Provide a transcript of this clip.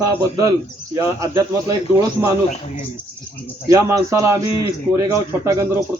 बद्दल या अध्यात्मातला एक डोळस माणूस, या माणसाला आम्ही कोरेगाव छोटा गंधर्व.